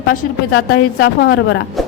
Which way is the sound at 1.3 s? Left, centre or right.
Left.